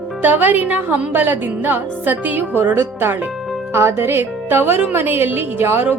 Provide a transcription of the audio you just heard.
ತವರಿನ ಹಂಬಲದಿಂದ ಸತಿಯು ಹೊರಡುತ್ತಾಳೆ. ಆದರೆ ತವರು ಮನೆಯಲ್ಲಿ ಯಾರೊಬ್ಬ.